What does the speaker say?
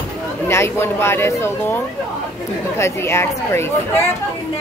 And now you wonder why they're so long? Because he acts crazy.